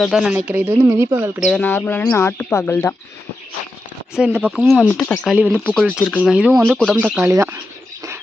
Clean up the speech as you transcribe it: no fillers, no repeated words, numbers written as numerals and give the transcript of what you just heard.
தான் நினைக்கிறேன். இது வந்து மிதிப்பாகல் கிடையாது, நார்மலான நாட்டுப்பாகல் தான். ஸோ இந்த பக்கமும் வந்துட்டு தக்காளி வந்து பூக்கள் வச்சுருக்குங்க. இதுவும் வந்து குடம் தக்காளி தான்.